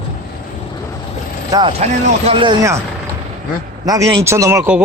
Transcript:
자, 자네는 어떻게 할래 되냐? 네? 나 그냥 인천 넘어갈 거고.